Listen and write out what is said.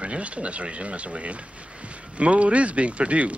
Produced in this region, Mr. Waheed. More is being produced.